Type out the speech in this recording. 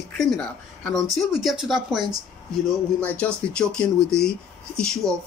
Criminal. And until we get to that point, we might just be joking with the issue of